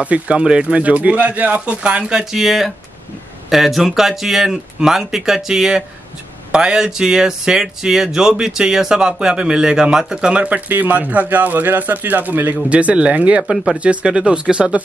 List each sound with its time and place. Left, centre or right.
0.0 s speech: right